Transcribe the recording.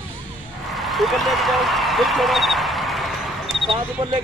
ऊपर लेके जाओ, फिर छोड़ो, सांस ऊपर लेके।